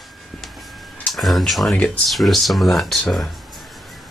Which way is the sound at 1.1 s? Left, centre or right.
Centre.